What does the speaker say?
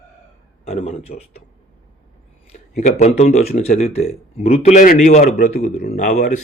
అని మనం చూస్తాం. ఇంకా 19వ వచనం చదివితే, మృతులైన నీ వారు బ్రతుకుదురు, నా వారు.